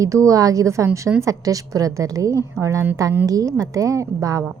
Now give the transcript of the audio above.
ಇದು ಆಗಿದ್ದು ಫಂಕ್ಷನ್ ಸಕಲೇಶ್ಪುರದಲ್ಲಿ. ಅವಳು ನನ್ನ ತಂಗಿ ಮತ್ತು ಭಾವ.